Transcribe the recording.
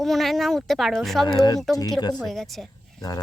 ও মনে হয় না উঠতে পারবে, সব লোম টোম কিরকম হয়ে গেছে। দাঁড়া।